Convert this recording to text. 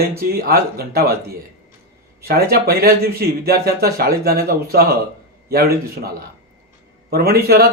शाळेची आज घंटा वाजली आहे. शाळेच्या पहिल्याच दिवशी विद्यार्थ्यांचा शाळेत जाण्याचा उत्साह यावेळी दिसून आला. परभणी शहरात.